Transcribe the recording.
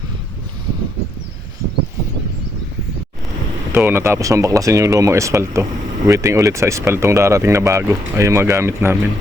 Ito, natapos ng baklasin yung lumang espalto. Waiting ulit sa espaltong darating na bago ay yung mga gamit namin.